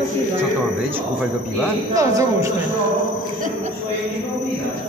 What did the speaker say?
Co to ma być? Kufel do piwa? No, załóżmy.